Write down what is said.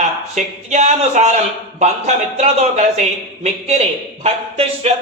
శక్త్యానుసారం బంధుమిత్రులతో కలిసి మిక్కిలి భక్తి.